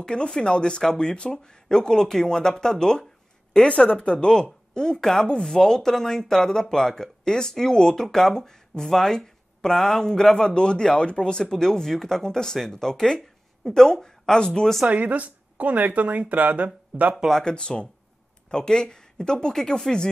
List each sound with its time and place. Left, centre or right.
0.0 s speech: left
14.9 s speech: right
17.5 s speech: left